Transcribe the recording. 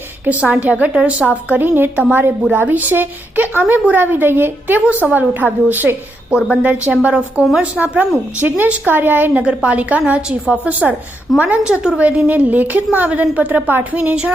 કે સાંઠિયા ગટર સાફ કરીને તમારે બુરાવી છે કે અમે બુરાવી દઈએ, તેવો સવાલ ઉઠાવ્યો છે. પોરબંદર ચેમ્બર ઓફ કોમર્સના પ્રમુખ જિગ્નેશ કારિયાએ નગરપાલિકાના ચીફ ઓફિસર મનન ચતુર્વેદીને લેખિતમાં આવેદનપત્ર પાઠવીને.